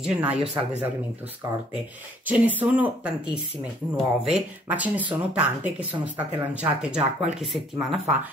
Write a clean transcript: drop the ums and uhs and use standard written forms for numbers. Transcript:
Gennaio, salvo esaurimento scorte. Ce ne sono tantissime nuove, ma ce ne sono tante che sono state lanciate già qualche settimana fa.